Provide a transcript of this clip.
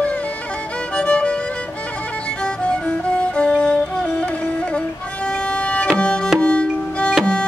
(no speech)